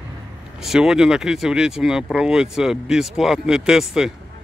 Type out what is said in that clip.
Сегодня на Крите в Ретимно проводятся бесплатные тесты.